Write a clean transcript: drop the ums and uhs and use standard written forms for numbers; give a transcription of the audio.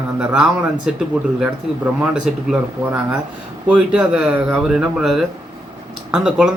அந்த ராவணன் செட்டு போட்டிருக்கிற இடத்துக்கு பிரம்மாண்ட செட்டுக்குள்ளார போகிறாங்க. போயிட்டு அதை அவர் என்ன பண்ணுறாரு, அந்த குழந்தை.